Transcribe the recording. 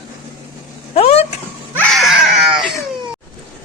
Hawak!